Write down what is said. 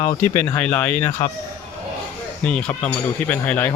ที่เป็นไฮไลท์นะครับ นี่ครับเรามาดูที่เป็นไฮไลท์